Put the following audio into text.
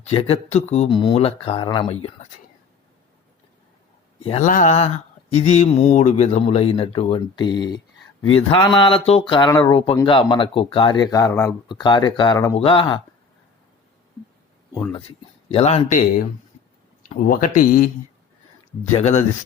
జగత్తుకు మూల కారణమయ్యున్నది. ఎలా? ఇది మూడు విధములైనటువంటి విధానాలతో కారణరూపంగా మనకు కార్యకారణముగా ఉన్నది. ఎలా అంటే, ఒకటి జగదధి.